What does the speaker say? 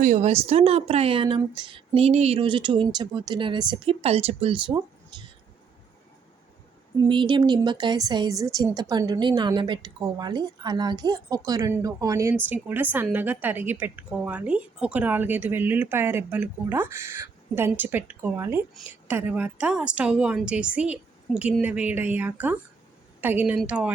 వ్యూవర్స్తో నా ప్రయాణం. నేను ఈరోజు చూపించబోతున్న రెసిపీ పల్చి పులుసు. మీడియం నిమ్మకాయ సైజు చింతపండుని నానబెట్టుకోవాలి. అలాగే ఒక 2 ఆనియన్స్ని కూడా సన్నగా తరిగి పెట్టుకోవాలి. ఒక 4-5 వెల్లుల్లిపాయ రెబ్బలు కూడా దంచి పెట్టుకోవాలి. తర్వాత స్టవ్ ఆన్ చేసి గిన్నె వేడయ్యాక తగినంత.